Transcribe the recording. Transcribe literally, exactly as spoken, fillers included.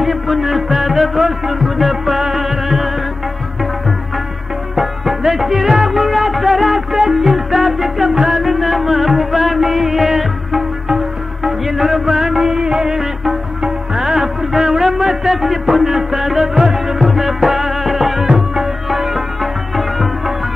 پونه ستا د دوه سترګو دپاره. د چراغ وړه ته راسه چې انصاف دې کم خالونه محبوبانې دلربانې، پر ځان وړمه تسبیح پونه ستا د دوه سترګو دپاره.